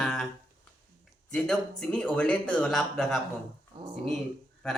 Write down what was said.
เดี๋ยวสิมีโอเปอเรเตอร์รับนะครับผม อ๋อ สิมีพนัก